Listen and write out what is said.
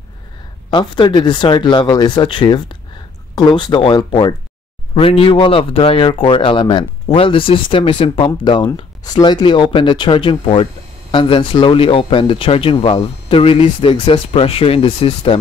After the desired level is achieved, close the oil port. Renewal of dryer core element. While the system is in pump down, slightly open the charging port and then slowly open the charging valve to release the excess pressure in the system.